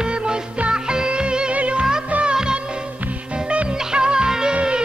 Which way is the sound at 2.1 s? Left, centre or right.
Right.